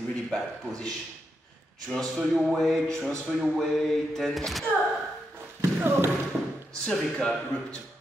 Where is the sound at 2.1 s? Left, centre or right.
Centre.